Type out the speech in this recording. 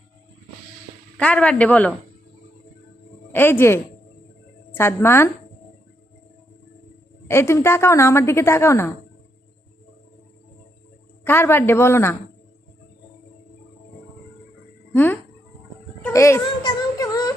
কার birthday বলো? এই যে সাদমান, এই তুমি তাকাও না, আমার দিকে তাকাও না। কার বার্থডে বলো না? হুম, এই।